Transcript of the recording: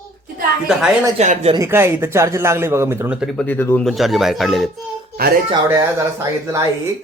तिथं आहे. तिथं आहे ना चार्जर. हे काय, इथं चार्जर लागले बघा मित्रांनो, तरी पण तिथे दोन दोन चार्जर बाहेर काढलेले आहेत. अरे चावड्या, जरा सांगितलेलं ऐक.